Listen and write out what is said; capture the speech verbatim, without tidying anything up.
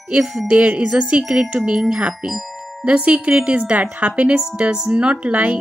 If there is a secret to being happy, the secret is that happiness does not lie.